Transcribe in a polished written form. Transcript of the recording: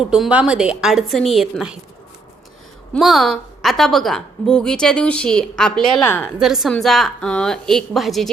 कुटुंबामध्ये अडचणी येत नाहीत. मग आता बघा, भोगीच्या दिवशी आपल्याला जर समजा एक भाजी जी.